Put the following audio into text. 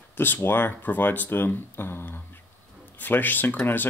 This wire provides the flash synchronization.